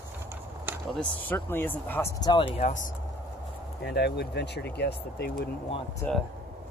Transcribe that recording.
Well, this certainly isn't the hospitality house, and I would venture to guess that they wouldn't want